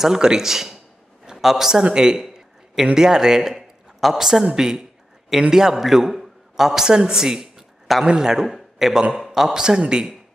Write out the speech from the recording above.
କରିଛି? Option A India red, option B India blue, option C Tamil Nadu ଏବଂ option D.